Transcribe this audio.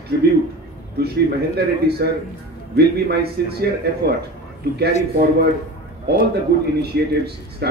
Tribute to Shri Mahender Reddy sir will be my sincere effort to carry forward all the good initiatives started.